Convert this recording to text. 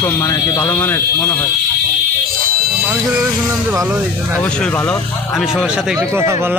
মানে কি ভালো মানের মনে হয়? মানুষের কাছে শুনলাম যে ভালো, এই জন্য। অবশ্যই ভালো। আমি সবার সাথে একটু কথা বললাম।